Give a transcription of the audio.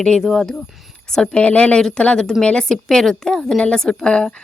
ಇದು ಅದು ಸ್ವಲ್ಪ ಎಲೆ ಎಲ್ಲ ಇರುತ್ತಲ್ಲ, ಅದ್ರದ್ದು ಮೇಲೆ ಸಿಪ್ಪೆ ಇರುತ್ತೆ, ಅದನ್ನೆಲ್ಲ ಸ್ವಲ್ಪ.